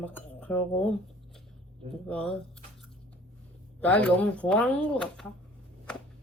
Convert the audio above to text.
막 그러고 뭐 날 너무 좋아하는 것 같아.